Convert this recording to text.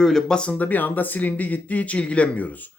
Böyle basında bir anda silindi gitti, hiç ilgilenmiyoruz.